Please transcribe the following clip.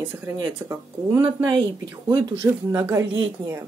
Сохраняется как комнатное и переходит уже в многолетнее.